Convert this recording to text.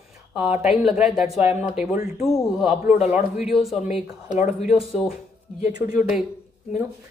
Time लग रहा है, that's why I am not able to upload a lot of videos और make a lot of videos. So ये छोटे छोटे you know.